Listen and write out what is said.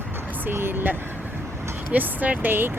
Kasi yesterday,